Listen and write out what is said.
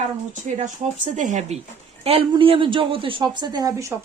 কারণ হচ্ছে এটা সবচেয়ে হেভি, অ্যালুমিনিয়ামের জগতে সবচেয়ে হেভি, সব।